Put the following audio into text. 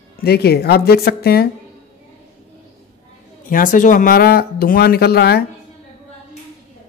देखिए आप देख सकते हैं यहाँ से जो हमारा धुआं निकल रहा है।